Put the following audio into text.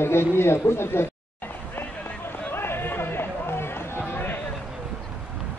Gagné à Bonaparte.